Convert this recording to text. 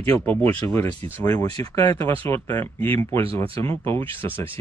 Хотел побольше вырастить своего севка этого сорта и им пользоваться, ну, получится совсем.